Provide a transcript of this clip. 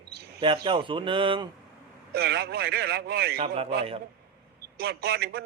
8901 เออ หลักร้อยเด้อ หลักร้อย ครับ หลักร้อยครับ งวดก่อนนี่มัน